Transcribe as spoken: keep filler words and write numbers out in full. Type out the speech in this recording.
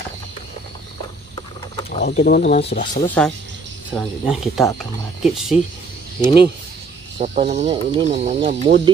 Oke teman-teman, sudah selesai. Selanjutnya kita akan merakit si ini, siapa namanya? Ini namanya Modi.